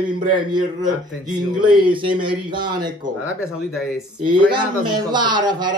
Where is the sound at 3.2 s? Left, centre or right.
Centre.